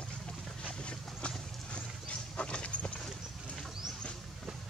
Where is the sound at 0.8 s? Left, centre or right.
Left.